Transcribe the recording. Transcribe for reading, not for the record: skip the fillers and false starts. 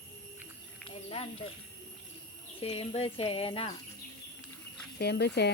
എല്ലാം ഉണ്ട്. ചേമ്പ്, ചേന, ചേമ്പ്, ചേന.